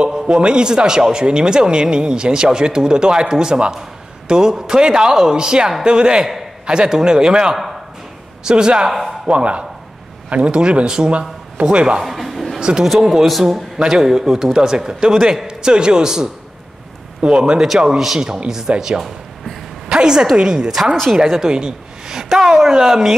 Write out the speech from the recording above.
我们一直到小学，你们这种年龄以前小学读的都还读什么？读推倒偶像，对不对？还在读那个，有没有？是不是啊？忘了啊？你们读日本书吗？不会吧？是读中国书，那就有读到这个，对不对？这就是我们的教育系统一直在教，它一直在对立的，长期以来在对立。到了明。